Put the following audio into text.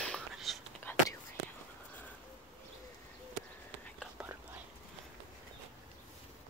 I got two right now. I got butterfly.